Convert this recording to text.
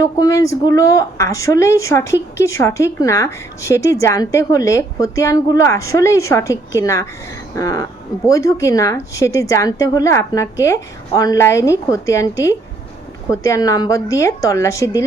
ডকুমেন্টসগুলো আসলেই সঠিক কি সঠিক না সেটি জানতে হলে, খতিয়ানগুলো আসলেই সঠিক কি না, বৈধ কি না সেটি জানতে হলে আপনাকে অনলাইনে খতিয়ান নম্বর দিয়ে তল্লাশি দিলে।